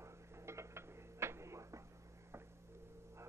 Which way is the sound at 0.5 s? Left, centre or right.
Right.